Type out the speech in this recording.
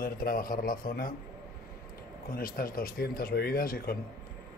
Poder trabajar la zona con estas 200 bebidas y con